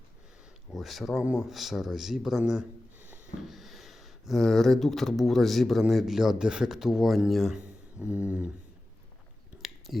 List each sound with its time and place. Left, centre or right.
0.7 s speech: centre
1.2 s speech: right
1.5 s speech: centre
3.4 s speech: centre
7.6 s a sound: right
9.6 s a sound: centre